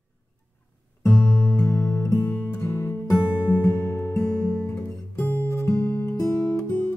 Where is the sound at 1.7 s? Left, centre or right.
Left.